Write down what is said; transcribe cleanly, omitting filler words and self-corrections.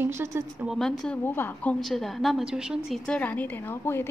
是我们是无法控制的，那么就顺其自然一点哦，不一定。